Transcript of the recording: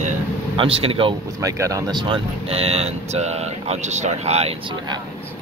I'm just going to go with my gut on this one, and I'll just start high and see what happens.